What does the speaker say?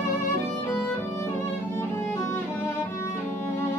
(no speech)